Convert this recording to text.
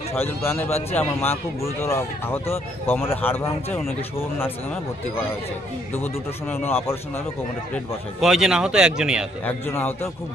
6 জন প্রাণে বাঁচছে। আমার মা খুব গুরুতর আহত, কোমরে হাড় ভাঙছে, ওনাকে শোভন নার্সিংহোমে ভর্তি করা হয়েছে। দুপুর 2টোর সময় ওনার অপারেশন হবে, কোমরে প্লেট বসায়। কয়জন আহত? একজনই আহত। একজন আহত, খুব।